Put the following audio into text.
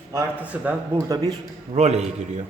Artısı da burada bir röleye giriyor.